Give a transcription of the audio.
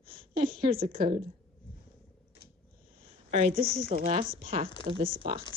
And here's a code. All right, this is the last pack of this box.